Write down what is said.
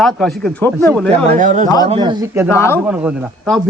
শিখেন স্বপ্নে বলে। মানে ওরা জন্ম শিক্ষা দেবে, আর জীবনে কোনোদিন না। তাও।